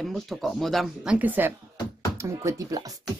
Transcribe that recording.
Molto comoda, anche se comunque di plastica.